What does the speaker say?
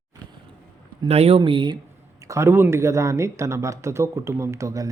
Naomi కరువు ఉంది కదా అని తన భర్తతో కుటుంబంతో కలిసి.